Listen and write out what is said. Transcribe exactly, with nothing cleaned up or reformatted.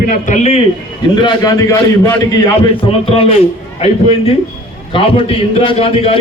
తల్లి ఇందిరాగాంధీ గారు ఇవాటికి యాభై సంవత్సరాలు అయిపోయింది. కాబట్టి ఇందిరాగాంధీ గారి.